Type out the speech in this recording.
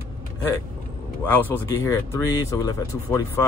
Heck, I was supposed to get here at 3, so we left at 2:45.